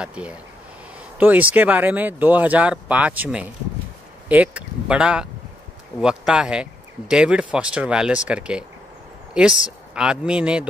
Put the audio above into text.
आती है। तो इसके बारे में 2005 में एक बड़ा वक्ता है डेविड फॉस्टर वैलेस करके, इस आदमी ने।